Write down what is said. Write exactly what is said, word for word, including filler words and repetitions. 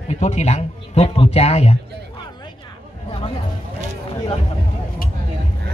ไปจุดทีหลังจุดปูจ้าอย่า